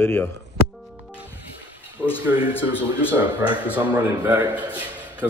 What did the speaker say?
Video. What's good, YouTube? So we just had practice. I'm running back because